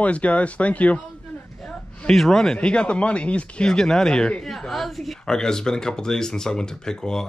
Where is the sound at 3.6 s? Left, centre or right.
Centre.